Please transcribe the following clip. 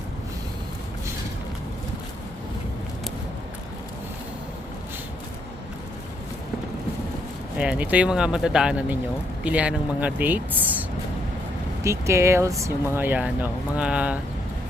Ayan, ito yung mga madadaanan ninyo. Pilihan ng mga dates, pickles, yung mga yan, no, mga